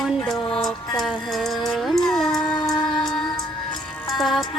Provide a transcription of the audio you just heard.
นดอกตะเหินลา ปาก